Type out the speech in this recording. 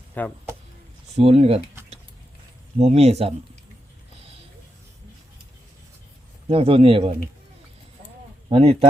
ครับ ศูนย์ก็บ่มีซ้ำยังตัวนี้บ่นี่ อันนี้